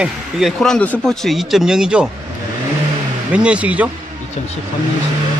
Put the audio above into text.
이게 코란도 스포츠 2.0이죠? 몇 년식이죠? 2013년식이요.